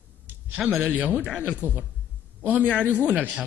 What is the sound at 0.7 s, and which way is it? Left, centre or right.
Speech, right.